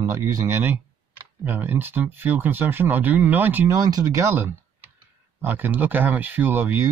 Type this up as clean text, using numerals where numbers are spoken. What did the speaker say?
I'm not using any. Instant fuel consumption, I do 99 to the gallon. I can look at how much fuel I've used.